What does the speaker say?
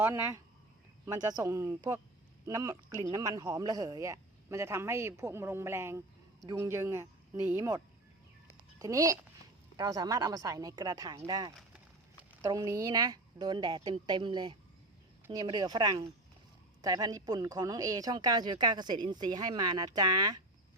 อนนะ มันจะส่งพวกน้ำกลิ่นน้ำมันหอมระเหยอ่ะ มันจะทำให้พวกแมลงยุงยึงอ่ะหนีหมด ทีนี้เราสามารถเอามาใส่ในกระถางได้ ตรงนี้นะ โดนแดดเต็มๆเลย เนี่ยมะเดื่อฝรั่ง สายพันธุ์ญี่ปุ่นของน้องเอช่อง9.9เกษตรอินทรีย์ให้มานะจ๊ะ